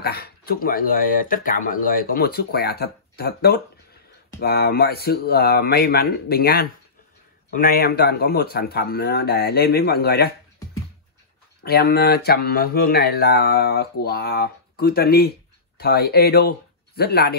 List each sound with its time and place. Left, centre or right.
0.0 s speech: left
11.6 s speech: left